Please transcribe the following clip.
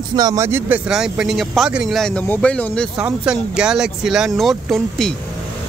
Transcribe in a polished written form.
நான் மஜித் பேசுகிறேன். இப்போ நீங்கள் பார்க்குறீங்களா, இந்த மொபைல் வந்து சாம்சங் கேலக்ஸியில் நோட் 20.